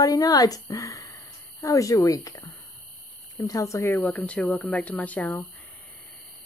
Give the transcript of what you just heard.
Not. How was your week? Kim Townsel here. Welcome back to my channel.